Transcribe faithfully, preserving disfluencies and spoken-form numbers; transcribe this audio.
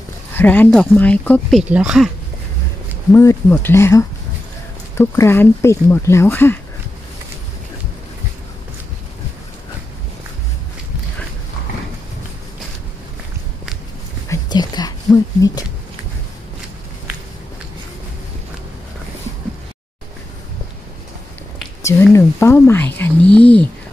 ร้านดอกไม้ก็ปิดแล้วค่ะ มืดหมดแล้ว ทุกร้านปิดหมดแล้วค่ะ บรรยากาศมืดมิด เจอหนึ่งเป้าหมายค่ะนี่